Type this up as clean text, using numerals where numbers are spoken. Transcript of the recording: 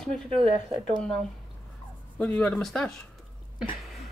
Me to do this, I don't know. Well, you had a moustache.